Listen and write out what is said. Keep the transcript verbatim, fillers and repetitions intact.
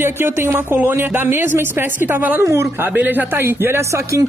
E aqui eu tenho uma colônia da mesma espécie que tava lá no muro. A abelha já tá aí. E olha só que